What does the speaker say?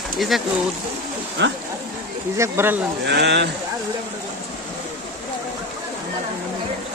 ಈಜಕ್ ಬರಲ್ಲ.